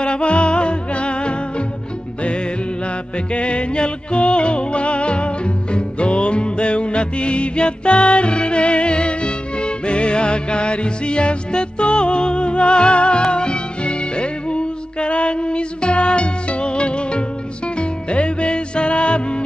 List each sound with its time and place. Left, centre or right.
0.0 s music: left
3.3 s music: left